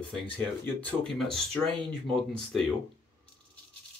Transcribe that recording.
Things here. You're talking about strange modern steel.